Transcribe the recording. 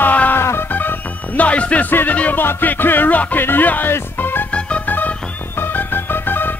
Nice to see the new Monkey Crew rocking, yes!